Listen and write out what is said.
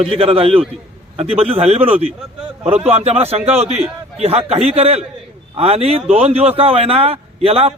बदली करण्यात आलेली होती आणि ती बदली झालेली पण होती. परंतु आमच्या मनात शंका होती की हा काही करेल आणि 2 दिवस का व्हायना याला.